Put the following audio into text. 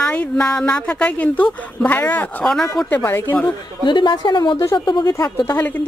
না থাকায় কিন্তু ভাইরা অনার করতে পারে, কিন্তু যদি মাঝখানে মধ্যস্বত্বভোগী থাকতো তাহলে কিন্তু।